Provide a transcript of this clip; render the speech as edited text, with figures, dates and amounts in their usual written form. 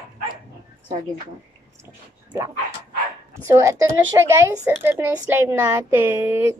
Saging pa. Lang. So, ito na siya, guys. Ito na yung slime natin.